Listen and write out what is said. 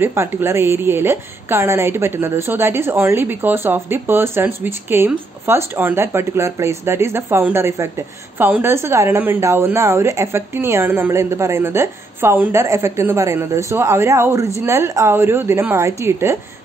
Particular ഏരിയയിൽ കാണാനായിട്ട് പറ്റുന്നത്. So that is only because of the persons which came first on that particular place. That is the founder effect. Founders കാരണം ഉണ്ടാവുന്ന ആ ഒരു എഫക്റ്റിനെയാണ് നമ്മൾ എന്ത് പറയുന്നത്? ഫൗണ്ടർ എഫക്റ്റ് എന്ന് പറയുന്നത്. സോ അവർ ആ ഒറിജിനൽ ആ ഒരു ഇതിനെ മാറ്റിയിട്ട്